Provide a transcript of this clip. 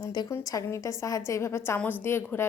দেখুন, ছাঁকনিটার সাহায্যে এইভাবে চামচ দিয়ে ঘোরালে।